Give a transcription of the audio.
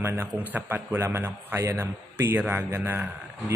Man akong sapat, wala man akong kaya ng pira, gana. Hindi.